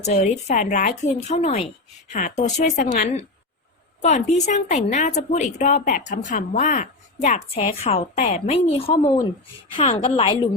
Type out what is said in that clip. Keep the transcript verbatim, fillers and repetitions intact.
เจอฤทธิ์แฟนร้ายคืนเข้าหน่อย หาตัวช่วยซะงั้น ก่อนพี่ช่างแต่งหน้าจะพูดอีกรอบแบบขำๆว่า อยากแฉเขาแต่ไม่มีข้อมูล ห่างกันหลายหลุม